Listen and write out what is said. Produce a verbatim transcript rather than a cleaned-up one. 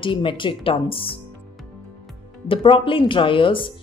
Metric tons. The propylene dryers